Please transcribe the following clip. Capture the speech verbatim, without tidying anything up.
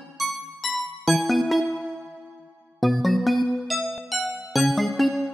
(no speech)